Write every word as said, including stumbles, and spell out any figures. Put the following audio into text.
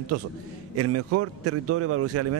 El mejor territorio para producir alimentos.